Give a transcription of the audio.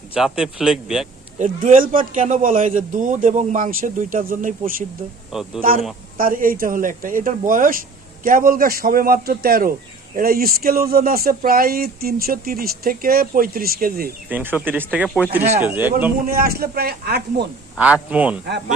যাতে ফ্লেকভি। এর dual part কেন বলা হয় যে দুধ এবং মাংসের দুইটার জন্যই প্রসিদ্ধ। ও, দুধ তার এইটা হলো একটা। এটার বয়স কেবল গা সবে মাত্র 13। এটা স্কেল ওজন আছে প্রায় 330 থেকে 35 কেজি। 330 থেকে 35 কেজি। একদম। মনে আসলে প্রায় 8 মণ। 8 মণ। হ্যাঁ।